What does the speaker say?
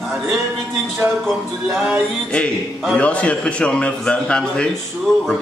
And everything shall come to light. Hey, if y'all see a picture on me for Valentine's Day,